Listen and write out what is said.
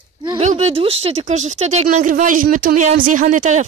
Byłby dłuższy, tylko że wtedy jak nagrywaliśmy, to miałem zjechany telefon.